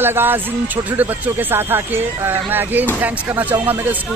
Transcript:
लगा आज इन छोटे छोटे बच्चों के साथ आके। मैं अगेन thanks करना चाहूँगा मेरे स्कूल।